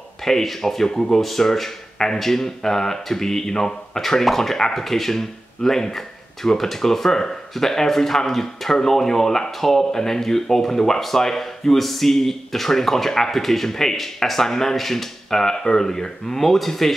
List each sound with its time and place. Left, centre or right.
0.2 s speech: centre